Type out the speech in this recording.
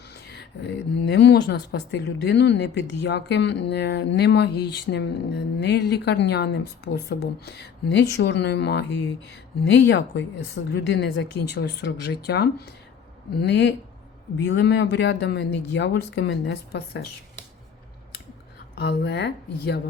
Не можна спасти людину ні під яким не магічним, не лікарняним способом, не чорною магією, ніякої. З людини закінчилось срок життя, ні білими обрядами, ні дьявольськими не спасеш. Але я вам